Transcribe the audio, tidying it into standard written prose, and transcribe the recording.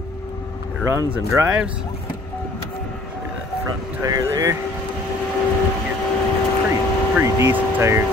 It runs and drives. That front tire there. Pretty decent tires.